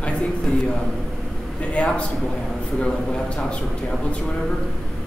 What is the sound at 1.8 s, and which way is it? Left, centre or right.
Speech, left.